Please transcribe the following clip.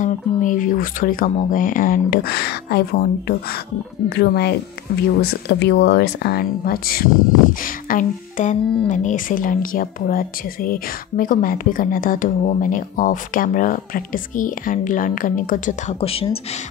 मेरे व्यूज़ थोड़े कम हो गए and I want to grow my viewers and much. And then मैंने इसे लर्न किया पूरा अच्छे से। मेरे को मैथ भी करना था तो वो मैंने of camera practice की एंड लर्न करने को जो था क्वेश्चंस।